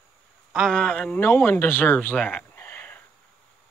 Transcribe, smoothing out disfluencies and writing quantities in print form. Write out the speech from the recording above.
No one deserves that.